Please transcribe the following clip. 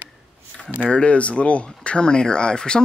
And there it is, a little Terminator eye. For some